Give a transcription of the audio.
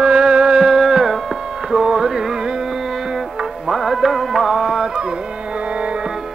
शोरी मदमाते.